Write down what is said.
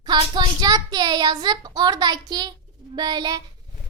Cartoon Cat diye yazıp oradaki böyle.